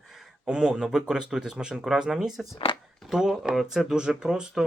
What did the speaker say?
Умовно, ви користуєтесь машинкою раз на місяць, то це дуже просто.